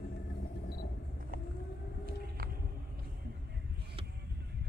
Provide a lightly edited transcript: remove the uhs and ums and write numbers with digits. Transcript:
(no speech)